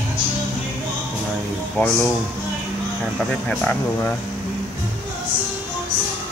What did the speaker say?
Con này voi luôn, 28 F28 luôn ha.